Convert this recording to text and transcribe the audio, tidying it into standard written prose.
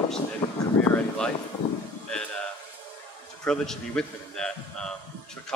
In any career, any life, and it's a privilege to be with him in that. To a